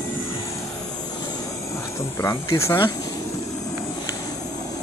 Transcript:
Achtung, Brandgefahr.